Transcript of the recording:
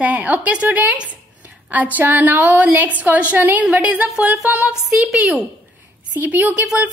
है। Okay students, अच्छा now next question is what is the full form of CPU? CPU की full